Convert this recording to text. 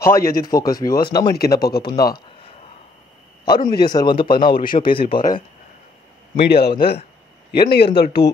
Hi Ajith focus viewers, நம்ம இன்னைக்கு என்ன பார்க்க போறோம்னா, அருண் விஜய் சார் வந்து பார்த்தீங்கன்னா ஒரு விஷயம் பேசியிருப்பார் மீடியாவில் வந்து, என்னை அறிந்தால் 2.